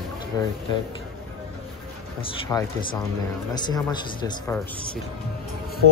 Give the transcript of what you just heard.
It's very thick. Let's try this on now. Let's see how much is this first.